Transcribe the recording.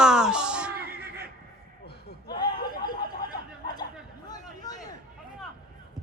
씨.